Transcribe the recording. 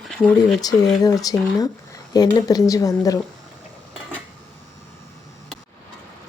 மூடி வச்சு வேக வச்சிங்கன்னா எண்ணெய் பிரிஞ்சு வந்துடும்.